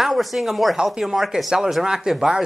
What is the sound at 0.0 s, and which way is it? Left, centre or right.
Speech, centre.